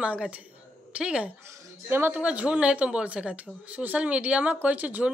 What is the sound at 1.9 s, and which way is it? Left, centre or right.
Female singing, right.